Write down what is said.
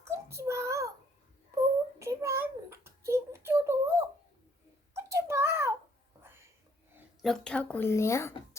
끊지 마. 뭐, 제발, 재밌어도 끊지 마. 이렇게 하고 있네요.